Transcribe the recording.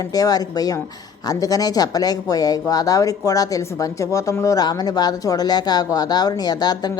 అంటే వారికి భయం. అందుకనే చెప్పలేకపోయాయి. గోదావరికి కూడా తెలుసు. పంచభూతములు రాముని బాధ చూడలేక గోదావరిని యథార్థంగా.